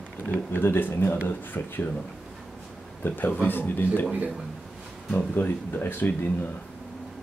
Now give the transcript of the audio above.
Whether there's any other fracture or not. The pelvis you didn't take. Only that one. No, because the X-ray didn't.